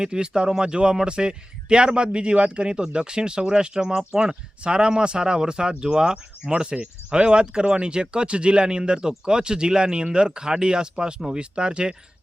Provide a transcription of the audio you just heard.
વિસ્તારોમાં જોવા મળશે. ત્યારબાદ બીજી વાત કરીએ તો દક્ષિણ સૌરાષ્ટ્રમાં પણ સારામાં સારા વરસાદ જોવા મળશે. હવે વાત કરવાની છે કચ્છ જિલ્લાની અંદર, તો કચ્છ જિલ્લાની અંદર ખાડી આસપાસનો વિસ્તાર છે.